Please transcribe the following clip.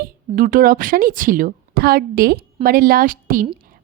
দুটোর অপশানই ছিল। Third day মানে লাস্ট দিন।